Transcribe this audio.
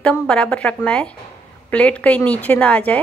एकदम बराबर रखना है, प्लेट कहीं नीचे ना आ जाए।